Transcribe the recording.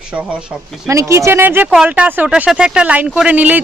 সহ সবকিছু। মানে কিচেনের যে কলটা আছে ওটার সাথে একটা লাইন করে নিলেই।